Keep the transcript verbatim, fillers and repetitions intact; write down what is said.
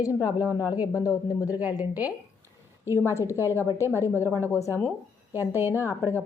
Problem ఉన్న వాళ్ళకి ఇబ్బంది అవుతుంది ముదిరికాయలు తింటే. ఇవి మా చెట్టుకాయలు కాబట్టి మరీ ముదరకొండ కోసాము. ఎంతైనా అప్పటికప్పుడు.